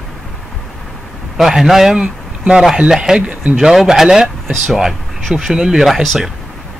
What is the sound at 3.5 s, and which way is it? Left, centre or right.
Speech, centre.